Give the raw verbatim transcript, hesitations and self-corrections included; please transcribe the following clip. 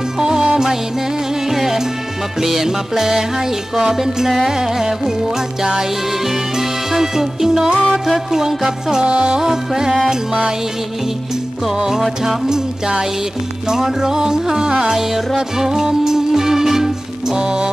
พอไม่แน่ มาเปลี่ยนมาแปลให้ก็เป็นแผลหัวใจ ช่างสุขจริงเนาะเธอควงกับสอแฟนใหม่ ก็ช้ำใจ นอนร้องไห้ระทม อ๋อ